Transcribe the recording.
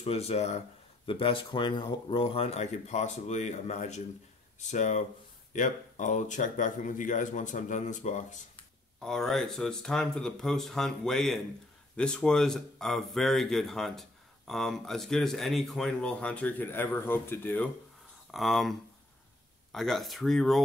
Was the best coin roll hunt I could possibly imagine. So, yep, I'll check back in with you guys once I'm done this box. Alright, so it's time for the post-hunt weigh-in. This was a very good hunt. As good as any coin roll hunter could ever hope to do. I got 3 rolls.